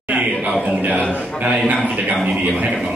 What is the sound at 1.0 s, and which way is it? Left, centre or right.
Speech, left.